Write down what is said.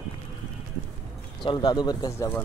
চল দাদু ভাইয়ের কাছে যাবো।